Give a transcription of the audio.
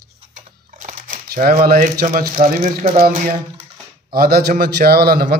चाय वाला 1 चम्मच काली मिर्च का डाल दिया, आधा चम्मच चाय वाला नमक।